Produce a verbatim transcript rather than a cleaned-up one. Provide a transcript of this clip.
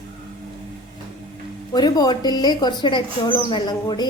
ഒരു ബോട്ടിലിൽ കുറച്ച് ഡെറ്റോളും വെള്ളം കൂടി.